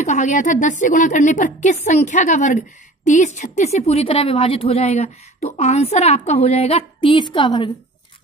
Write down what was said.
कहा गया था 10 से गुणा करने पर किस संख्या का वर्ग 30 36 से पूरी तरह विभाजित हो जाएगा, तो आंसर आपका हो जाएगा 30 का वर्ग।